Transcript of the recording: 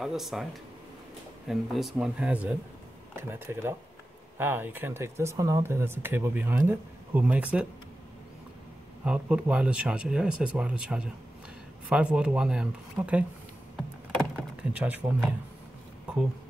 Other side, and this one has it. Can I take it out? Ah, you can't take this one out. There's a cable behind it. Who makes it? Output wireless charger. Yeah, it says wireless charger. 5 volt, 1 amp. Okay. Can charge from here. Cool.